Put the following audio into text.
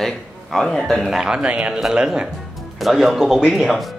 Thiệt, hỏi từng nào hỏi anh lớn à. Hồi đó vô có phổ biến gì không?